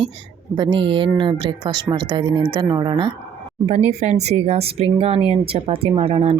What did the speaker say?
ಬನ್ನಿ, ಏನು ಬ್ರೇಕ್ಫಾಸ್ಟ್ ಮಾಡ್ತಾಯಿದ್ದೀನಿ ಅಂತ ನೋಡೋಣ. ಬನ್ನಿ ಫ್ರೆಂಡ್ಸ್, ಈಗ ಸ್ಪ್ರಿಂಗ್ ಆನಿಯನ್ ಚಪಾತಿ ಮಾಡೋಣ.